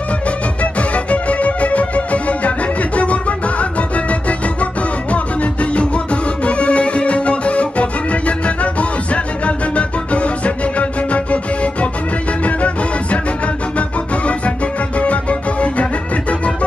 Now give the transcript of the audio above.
Yarım gitti ormana, odun edeyim odun, odun edeyim odun, odun edeyim odun. Odun değil merakım, senin kalbime kodum, senin kalbime kodum. Odun değil merakım, senin kalbime kodum, senin kalbime kodum. Yarım gitti ormana.